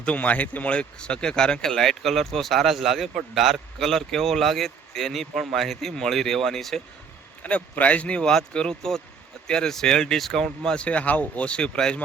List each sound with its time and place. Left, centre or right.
0.0 s speech: left; by 6.8 s centre
7.4 s speech: left